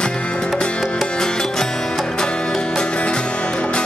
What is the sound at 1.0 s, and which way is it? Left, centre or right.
Music, centre.